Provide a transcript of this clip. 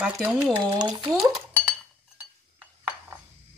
Bater um ovo.